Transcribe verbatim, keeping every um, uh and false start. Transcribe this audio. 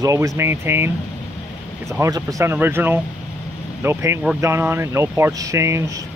Always maintained. It's a hundred percent original. No paint work done on it, no parts changed.